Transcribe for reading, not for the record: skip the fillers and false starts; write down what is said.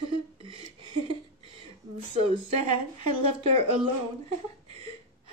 I'm so sad. I left her alone.